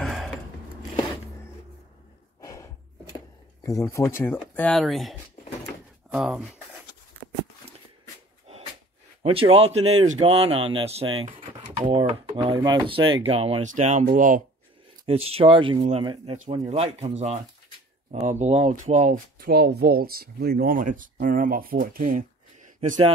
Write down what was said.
Because unfortunately the battery, once your alternator's gone on this thing, or, well, you might as well say gone when it's down below its charging limit, that's when your light comes on, below 12 volts. I believe normally it's around about 14. It's down.